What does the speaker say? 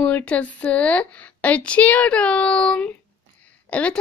Yumurtası açıyorum. Evet.